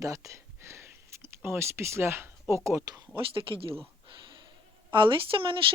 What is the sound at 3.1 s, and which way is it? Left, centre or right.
Speech, right.